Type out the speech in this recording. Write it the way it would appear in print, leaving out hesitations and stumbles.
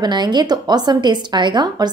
बनाएंगे तो awesome test आएगा और।